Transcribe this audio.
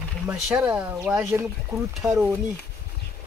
Mu mashara waje ku rutaro ni.